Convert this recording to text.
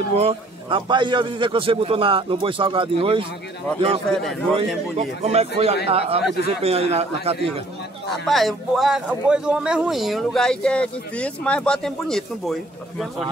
Bom. Rapaz, eu dizer que você botou no boi salgadinho hoje. Botei diferente, botei bonito. Como é que foi o desempenho aí na Caatinga? Rapaz, o boi do homem é ruim, o lugar aí que é difícil, mas botei bonito no boi.